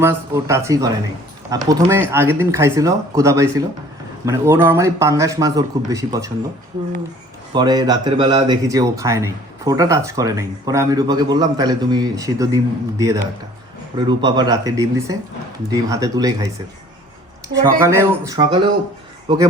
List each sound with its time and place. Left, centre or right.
0.0 s speech: centre
7.5 s speech: centre
17.5 s speech: centre